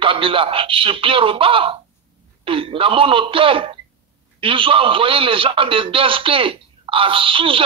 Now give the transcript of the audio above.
Kabila chez Pierre Oba, et dans mon hôtel. Ils ont envoyé les gens de DST à 6